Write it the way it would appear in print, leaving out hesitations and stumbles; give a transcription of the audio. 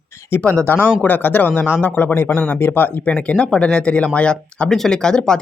இப்போ அந்த தனாவும் கூட கதிரை வந்து நான் தான் கொலை பண்ணியிருப்பேன்னு நம்பியிருப்பா. இப்போ எனக்கு என்ன பண்ணுறேனே தெரியல மாயா அப்படின்னு சொல்லி கதிர்.